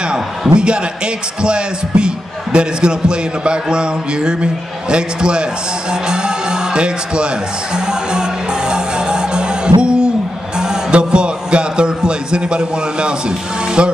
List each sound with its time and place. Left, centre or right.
0.5 s a man's voice: centre
7.7 s music: centre
13.8 s a man's voice: right